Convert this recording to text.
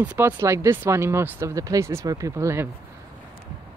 Spots like this one in most of the places where people live.